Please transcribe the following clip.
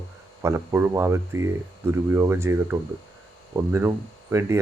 പലപ്പോഴും ആ വ്യക്തിയെ ദുരുപയോഗം ചെയ്തിട്ടുണ്ട്. ഒന്നിനും വേണ്ടി.